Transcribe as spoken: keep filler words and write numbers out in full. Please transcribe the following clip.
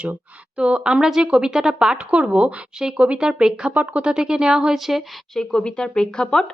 তো আমরা যে কবিতাটা পাঠ করব, সেই কবিতার প্রেক্ষাপট কোথা থেকে নেওয়া হয়েছে? সেই কবিতার প্রেক্ষাপট।